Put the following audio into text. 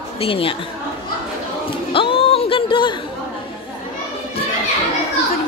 Tingin nga. Oh, ang ganda.